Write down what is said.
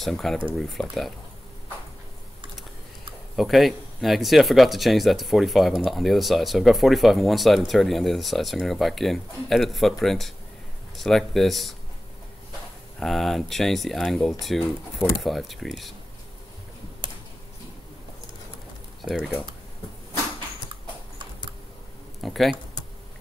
Some kind of a roof like that. Okay, now you can see I forgot to change that to 45 on the other side. So I've got 45 on one side and 30 on the other side. So I'm going to go back in, edit the footprint, select this, and change the angle to 45 degrees. So there we go. Okay.